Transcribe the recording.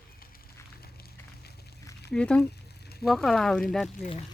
We ต้อง walk around in that way.